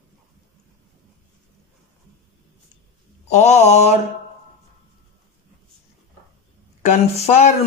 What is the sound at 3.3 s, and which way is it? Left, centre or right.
Speech, left.